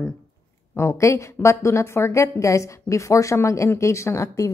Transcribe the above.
Okay? But do not forget, guys, before siya mag-engage ng activity,